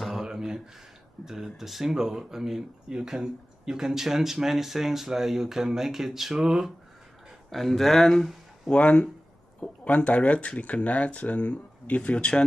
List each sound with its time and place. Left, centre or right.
0.2 s a sound: centre
1.2 s speech: centre
7.5 s speech: centre
8.6 s speech: left